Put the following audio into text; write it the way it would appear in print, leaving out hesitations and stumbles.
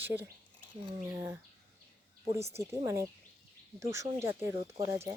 পরিস্থিতি মানে দূষণ যাতে রোধ করা যায়।